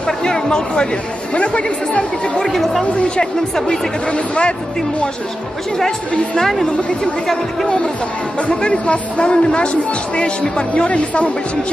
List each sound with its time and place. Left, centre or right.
0.0 s speech: left
2.4 s a woman's voice: centre
2.8 s speech: left
3.5 s a woman's voice: centre
4.1 s speech: left
6.3 s a woman's voice: centre; by 11.2 s left